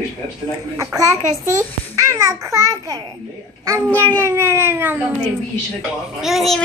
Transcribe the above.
A cracker, see? I'm a cracker. Yum, yum, yum, yum, yum.